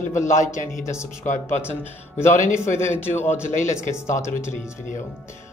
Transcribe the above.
Leave a like and hit the subscribe button. Without any further ado or delay, let's get started with today's video.